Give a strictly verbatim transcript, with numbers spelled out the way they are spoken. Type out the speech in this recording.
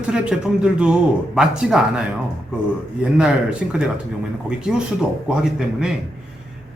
트랩 제품들도 맞지가 않아요. 그 옛날 싱크대 같은 경우에는 거기 끼울 수도 없고 하기 때문에.